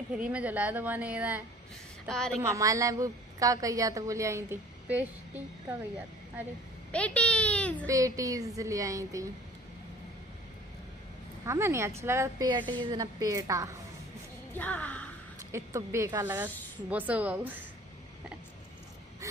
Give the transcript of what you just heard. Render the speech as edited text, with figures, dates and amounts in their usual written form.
Free में जलाया तो बने रहा है। तुम हमारे लाए वो का कही जाता वो ले आई थी पेस्टी का कही जाता, अरे पेटीज। पेटीज ले आई थी। हमें नहीं अच्छा लगा पेटीज ना पेटा। या। एक तो बेकार लगा बसो बाबू।